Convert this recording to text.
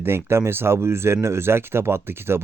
Denklem Hesabı Üzerine Özel Kitap adlı kitabı.